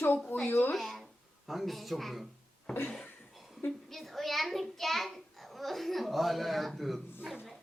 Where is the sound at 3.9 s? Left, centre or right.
Centre.